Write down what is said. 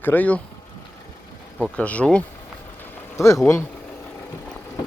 Відкрию, покажу. Двигун.